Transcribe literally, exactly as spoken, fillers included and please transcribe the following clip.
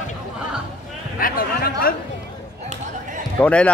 Còn đây là.